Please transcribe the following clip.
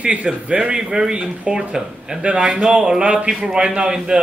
This is very, very important. And then I know a lot of people right now in the